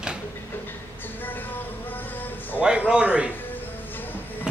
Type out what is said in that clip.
A white rotary.